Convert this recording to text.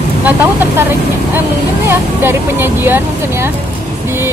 Nggak tahu tertariknya, mungkin ya dari penyajian mungkin ya di.